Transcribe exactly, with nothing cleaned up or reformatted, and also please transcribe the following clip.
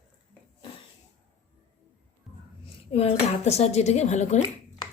এবার আমাকে হাতের সাহায্যে এটাকে ভালো করে।